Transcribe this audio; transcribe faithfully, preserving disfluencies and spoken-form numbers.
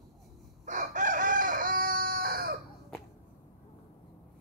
(no speech)